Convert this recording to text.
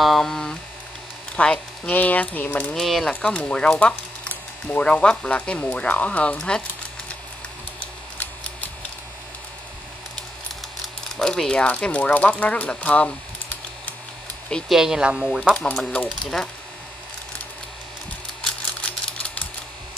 Thoạt nghe thì mình nghe là có mùi rau bắp. Mùi rau bắp là cái mùi rõ hơn hết. Bởi vì cái mùi rau bắp nó rất là thơm, y chang như là mùi bắp mà mình luộc vậy đó.